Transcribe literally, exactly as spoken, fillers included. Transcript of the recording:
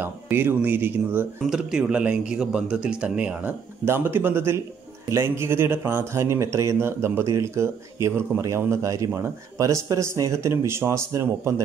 വേരൂന്നിയിരിക്കുന്നത് സംതൃപ്തിയുള്ള ലൈംഗിക ബന്ധത്തിൽ തന്നെയാണ്. ദാമ്പത്യ ബന്ധത്തിൽ ലൈംഗികതയുടെ പ്രാധാന്യം എത്രയെന്ന് ദമ്പതികൾക്ക് ഏവർക്കും അറിയാവുന്ന കാര്യമാണ്. പരസ്പര സ്നേഹത്തിനും വിശ്വാസത്തിനും ഒപ്പം.